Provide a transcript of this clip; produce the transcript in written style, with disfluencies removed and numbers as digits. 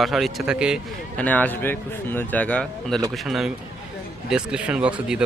আসার ইচ্ছা থাকে এখানে আসবে, খুব সুন্দর জায়গা। আমাদের লোকেশন আমি ডেসক্রিপশন বক্সে দিয়ে দেবো।